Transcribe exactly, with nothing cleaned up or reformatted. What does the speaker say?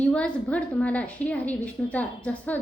दिवसभर तुम्हाला श्रीहरी विष्णूचा जसं.